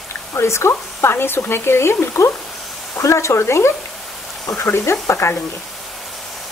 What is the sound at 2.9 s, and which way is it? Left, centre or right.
Speech, left.